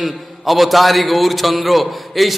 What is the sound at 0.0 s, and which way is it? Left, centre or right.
A man's voice, centre.